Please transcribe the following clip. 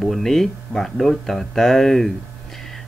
នេះបាទដូចតទៅ។